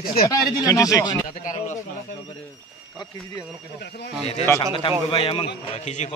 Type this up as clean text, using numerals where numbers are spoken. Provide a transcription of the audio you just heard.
26. Sanggittamgipa iaming, kg.